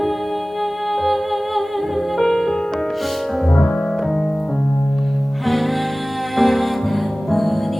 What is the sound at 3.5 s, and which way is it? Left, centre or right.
Music, left.